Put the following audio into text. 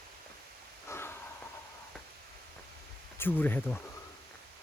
죽으려 해도.